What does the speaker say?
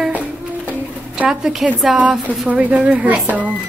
Drop the kids off before we go rehearsal.